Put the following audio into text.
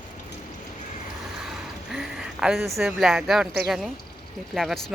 అవి చూస్తే బ్లాక్గా ఉంటాయి కానీ ఈ ఫ్లవర్స్.